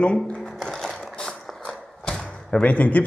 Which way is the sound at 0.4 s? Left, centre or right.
Centre.